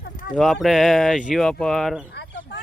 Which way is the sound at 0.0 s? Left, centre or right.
Left.